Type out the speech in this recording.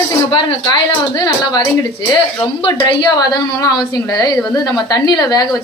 இங்க பாருங்க, காயெல்லாம் வந்து நல்லா வதங்கிடுச்சு. ரொம்ப ட்ரையா வதங்கணும்லாம் அவசியம் கிடையாது. இது வந்து நம்ம தண்ணியில வேக வச்சு.